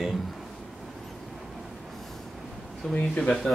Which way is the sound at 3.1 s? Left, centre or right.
Centre.